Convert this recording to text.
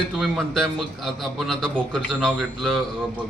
तुम्ही म्हणताय, मग आता आपण आता भोकरचं नाव घेतलं.